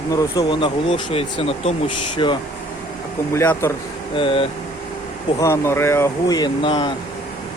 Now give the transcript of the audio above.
Неодноразово наголошується на тому, що акумулятор погано реагує на